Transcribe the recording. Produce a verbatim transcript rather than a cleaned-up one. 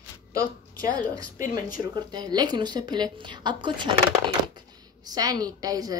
तो चलो एक्सपेरिमेंट शुरू करते हैं, लेकिन उससे पहले आपको चाहिए एक सैनिटाइजर।